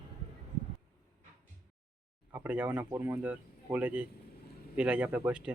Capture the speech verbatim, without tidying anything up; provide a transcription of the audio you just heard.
આપણે જવાના પોરબંદર કોલેજે. પહેલાં જ આપણે બસ સ્ટેન્ડ.